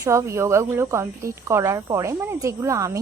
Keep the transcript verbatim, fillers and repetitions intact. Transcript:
সব যোগাগুলো কমপ্লিট করার পরে, মানে যেগুলো আমি।